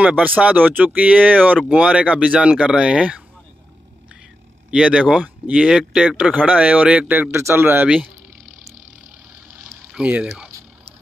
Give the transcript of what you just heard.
में बरसात हो चुकी है और गुआरे का बीजान कर रहे हैं। ये देखो, ये एक ट्रैक्टर खड़ा है और एक ट्रैक्टर चल रहा है अभी। ये देखो।